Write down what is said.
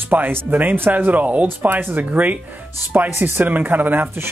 Spice. The name says it all. Old Spice is a great spicy cinnamon kind of an aftershave.